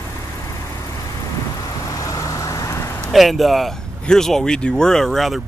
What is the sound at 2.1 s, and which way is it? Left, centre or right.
Vehicle, left.